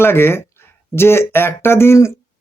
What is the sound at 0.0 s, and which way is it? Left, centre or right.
Speech, left.